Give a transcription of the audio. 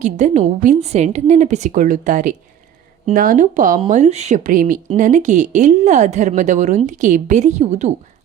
ಇದ್ದನ್ನು Vincent ನೆನಪಿಸಿಕೊಳ್ಳುತ್ತಾರೆ. ನಾನೊಬ್ಬ ಮನುಷ್ಯ ಪ್ರೇಮಿ. ನನಗೆ ಎಲ್ಲ ಧರ್ಮದವರೊಂದಿಗೆ ಬೆರೆಯುವುದು.